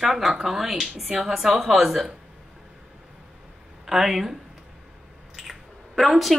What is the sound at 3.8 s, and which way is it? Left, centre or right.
Speech, centre.